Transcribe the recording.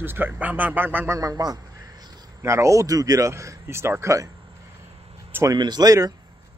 He was cutting, bang, bang, bang, bang, bang, bang, bang. Now the old dude get up, he start cutting. 20 minutes later,